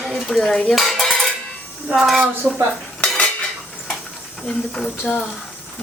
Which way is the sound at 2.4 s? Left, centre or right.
Centre.